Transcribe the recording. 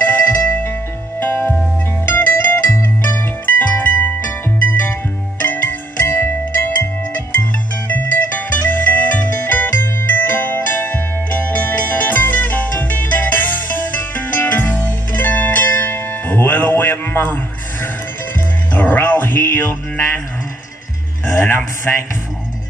Well, the whip marks are all healed now, and I'm thankful.